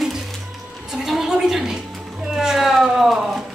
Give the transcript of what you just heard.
Co by to mohlo být, Randy? Jo.